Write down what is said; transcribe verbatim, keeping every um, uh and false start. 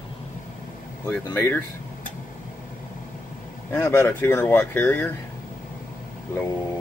Look at the meters. Yeah, about a two hundred watt carrier. Little.